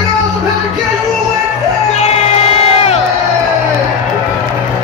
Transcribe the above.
Awesome. Happy Casual Wednesday!